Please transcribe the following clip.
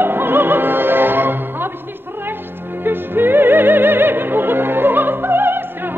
Hab ich nicht recht? Gestehe nur, du hast Angst gehabt.